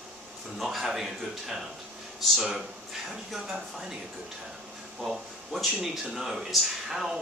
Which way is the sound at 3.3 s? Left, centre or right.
Centre.